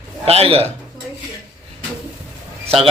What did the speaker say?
काय ग? सगळं.